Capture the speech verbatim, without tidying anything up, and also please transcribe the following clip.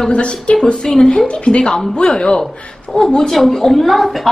그래서 쉽게 볼 수 있는 핸디 비데가 안 보여요. 어, 뭐지? 여기 없나?